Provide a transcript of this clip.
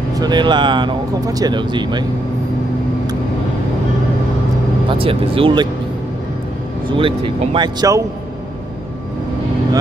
Cho nên là nó cũng không phát triển được gì mấy. Phát triển về du lịch. Du lịch thì có Mai Châu.